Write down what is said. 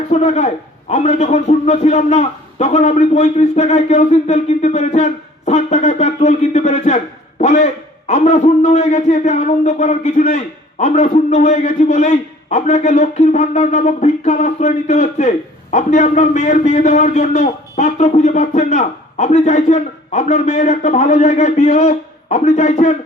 100 টাকায়। আমরা যখন শূন্য ছিলাম না, তখন আপনি 35 টাকায় কেরোসিন তেল কিনতে পেরেছেন, 60 টাকায় পেট্রোল কিনতে পেরেছেন। ফলে আমরা শূন্য হয়ে গেছি, এতে আনন্দ করার কিছু নেই। আমরা শূন্য হয়ে গেছি বলেই আপনাকে লক্ষ্মীর ভান্ডার নামক ভিক্ষার আশ্রয় নিতে হচ্ছে। আপনি আপনার মেয়ের বিয়ে দেওয়ার জন্য পাত্র খুঁজে পাচ্ছেন না। আপনি চাইছেন আপনার মেয়ের একটা ভালো জায়গায় বিয়ে হোক, আপনি চাইছেন।